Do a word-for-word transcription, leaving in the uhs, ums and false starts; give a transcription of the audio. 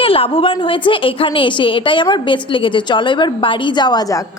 লাভবান হয়েছে এখানে এসে, এটাই আমার বেস্ট লেগেছে। চলো এবার বাড়ি যাওয়া যাক।